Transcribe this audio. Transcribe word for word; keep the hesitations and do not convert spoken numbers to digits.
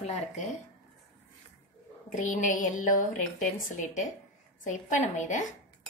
இருக்குது, green, yellow, ரெட்டுன்னு சொல்லிட்டு. So இப்போ நம்ம இதை